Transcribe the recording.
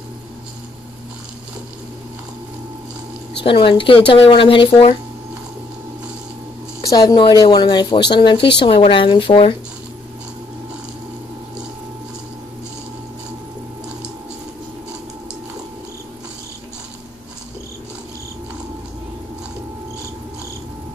Slenderman, can you tell me what I'm heading for? Because I have no idea what I'm heading for. Slenderman, please tell me what I'm heading for.